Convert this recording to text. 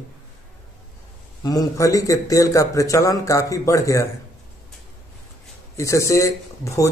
मूंगफली के तेल का प्रचलन काफी बढ़ गया है। इससे।